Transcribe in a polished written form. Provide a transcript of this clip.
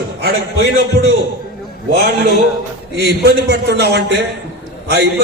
ఆడకు పోయినప్పుడు వాళ్ళు ఈ ఇబ్బంది పడుతున్నామంటే ఆ ఇబ్బంది.